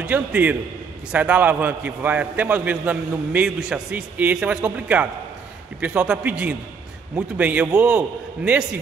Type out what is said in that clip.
O dianteiro, que sai da alavanca e vai até mais ou menos no meio do chassi, esse é mais complicado. E o pessoal tá pedindo. Muito bem, eu vou nesse